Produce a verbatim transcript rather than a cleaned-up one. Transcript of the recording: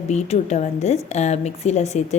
பீட்ரூட்டை வந்து மிக்சியில் சேர்த்து.